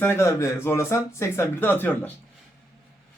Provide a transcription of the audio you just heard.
kadar bile zorlasan 81'de atıyorlar.